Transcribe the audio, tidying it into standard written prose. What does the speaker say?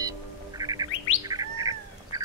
(no speech)